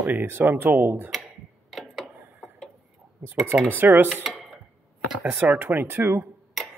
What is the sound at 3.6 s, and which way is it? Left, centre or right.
Speech, right.